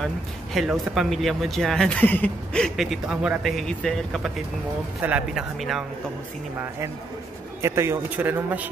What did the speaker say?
Hello sa pamilya mo dyan. Kay Tito Amor, Ate Hazel, kapatid mo. Sa labi na kami ng Toho Cinema. And ito yung itsura ng machine.